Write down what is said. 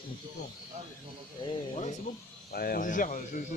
Voilà, c'est bon. Ouais, je gère, je.